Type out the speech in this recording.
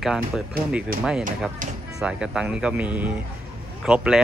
การเปิดเพิ่มอีกหรือไม่นะครับ สายกระตังนี้ก็มี ครบแล้ว